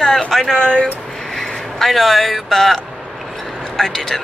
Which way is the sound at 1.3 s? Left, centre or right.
Centre.